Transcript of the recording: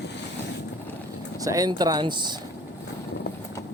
Sa entrance.